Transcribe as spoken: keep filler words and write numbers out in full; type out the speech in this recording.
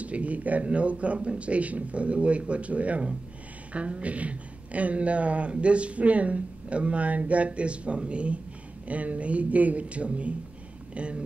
He got no compensation for the work whatsoever. Oh. And uh, this friend of mine got this for me, and he gave it to me. And.